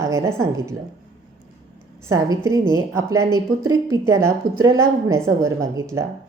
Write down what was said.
मागायला सांगितलं. सावित्रीने आपल्या निपुत्रिक पित्याला पुत्रलाभ होण्याचा वर मागितला.